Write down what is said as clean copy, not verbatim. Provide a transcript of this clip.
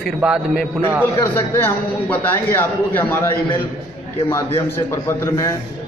फिर बाद में पुनः बिल्कुल कर सकते हैं। हम बताएंगे आपको कि हमारा ईमेल के माध्यम से प्रपत्र में।